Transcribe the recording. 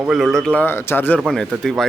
Mobile होल्डरला charger पण आहे, तर ती वायर.